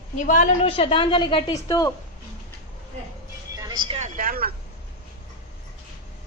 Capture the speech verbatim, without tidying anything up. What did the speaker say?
నివాళులు శ్రద్ధాంజలి ఘటిస్తూ.